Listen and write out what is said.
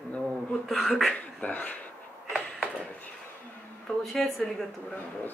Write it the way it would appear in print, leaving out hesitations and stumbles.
Ну, вот так. Да. Получается лигатура.